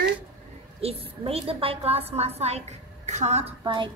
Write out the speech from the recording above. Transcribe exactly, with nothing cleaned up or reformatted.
It's made by glass mosaic, cut by.